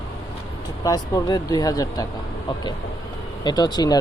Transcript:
Price পড়বে 2000 টাকা। ওকে, এটা হচ্ছে ইনার।